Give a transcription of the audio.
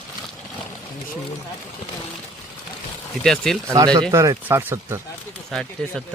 किती असतील अंदाजे? 60-70 आहेत, 60-70. 60 ते 70.